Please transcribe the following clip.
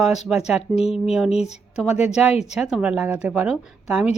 Sauce বা চাটনি, mayonnaise, তোমাদের যা ইচ্ছা তোমরা লাগাতে পারো। তো আমি